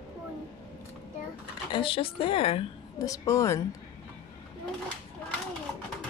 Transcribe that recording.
It's just there. The spoon.